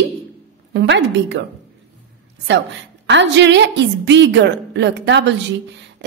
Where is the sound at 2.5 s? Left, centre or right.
Right.